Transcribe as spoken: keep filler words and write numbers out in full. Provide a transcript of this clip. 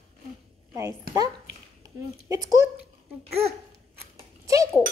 맛있어? 응. It's good? Good. 최고!